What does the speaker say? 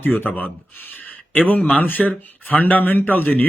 জাতীয়তাবাদ এবং মানুষের ফান্ডামেন্টাল যে।